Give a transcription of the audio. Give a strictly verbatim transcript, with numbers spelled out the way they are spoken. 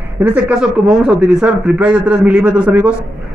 En este caso, como vamos a utilizar triplay de tres milímetros, amigos,